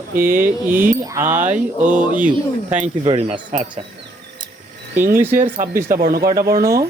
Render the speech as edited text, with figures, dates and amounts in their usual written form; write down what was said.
A E I O U. Thank you very much. আচ্ছা, ইংলিশের 26টা বর্ণ, কয়টা বর্ণ?